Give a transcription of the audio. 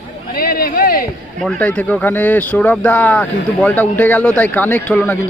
বনটাই থেকে ওখানে সৌরভ দা, কিন্তু বলটা উঠে গেল, তাই কানেক্ট হলো না কিন্তু।